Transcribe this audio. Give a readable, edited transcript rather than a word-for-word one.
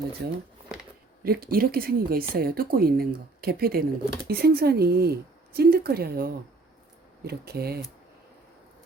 거죠. 이렇게 생긴 거 있어요. 뚜껑 있는 거, 개폐되는 거. 이 생선이 찐득거려요. 이렇게.